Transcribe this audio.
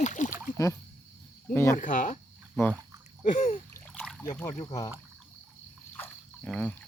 หึ ไม่ยัง ขา บ่ อย่าพอดอยู่ขา เอา